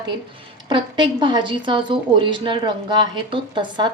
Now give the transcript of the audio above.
प्रत्येक भाजीचा जो ओरिजिनल रंग आहे तो तसाच.